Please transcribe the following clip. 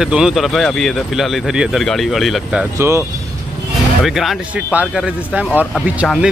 दोनों तरफ है। अभी इधर फिलहाल इधर ही इधर गाड़ी वाड़ी लगता है। तो अभी ग्रांट स्ट्रीट पार कर रहे हैं इस टाइम, और अभी चांदनी।